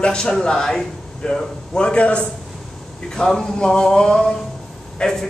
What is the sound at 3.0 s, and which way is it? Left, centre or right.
Speech, centre.